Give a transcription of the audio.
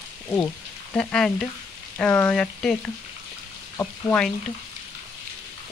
O. The and take a point.